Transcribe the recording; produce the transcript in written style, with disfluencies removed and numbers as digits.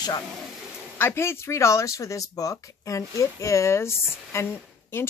I paid $3 for this book, and it is an